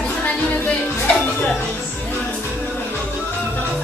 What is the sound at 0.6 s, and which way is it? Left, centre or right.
Music, left.